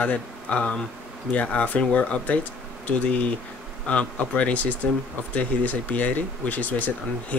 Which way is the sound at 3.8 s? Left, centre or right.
Left.